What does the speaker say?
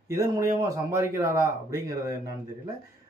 இதன் மூலியமாக சம்பாதிக்கிறாரா அப்படிங்கிறது என்னன்னு தெரியல.